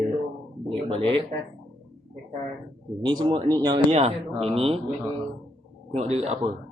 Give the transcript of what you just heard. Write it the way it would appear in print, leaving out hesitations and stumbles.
Balik balik. Ni semua ni yang ni lah. Ini tengok dia apa.